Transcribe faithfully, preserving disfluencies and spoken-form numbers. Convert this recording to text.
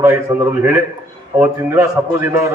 ಈ ಸಂದರ್ಭದಲ್ಲಿ ಹೇಳಿ, ಅವತ್ತಿನ ದಿನ ಸಪೋಸ್ ಏನಾದ್ರು.